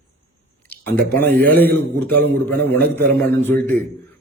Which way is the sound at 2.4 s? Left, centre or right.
Centre.